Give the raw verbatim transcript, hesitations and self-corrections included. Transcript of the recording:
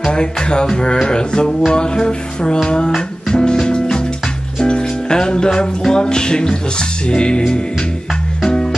I cover the waterfront and I'm watching the sea.